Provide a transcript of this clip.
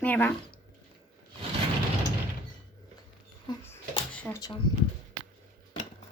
Merhaba. Şey açalım.